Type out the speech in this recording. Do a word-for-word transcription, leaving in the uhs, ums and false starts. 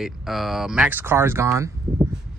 Uh, Max car is gone.